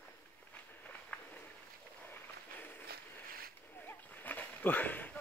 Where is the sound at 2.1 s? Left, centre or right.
Left.